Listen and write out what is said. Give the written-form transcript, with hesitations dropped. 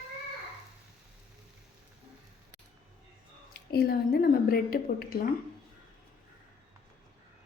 இதில் வந்து நம்ம ப்ரெட்டு போட்டுக்கலாம்.